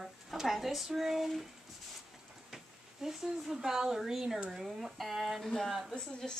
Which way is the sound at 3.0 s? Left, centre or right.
Centre.